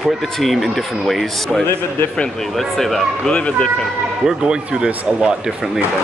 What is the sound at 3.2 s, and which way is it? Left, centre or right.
Speech, left.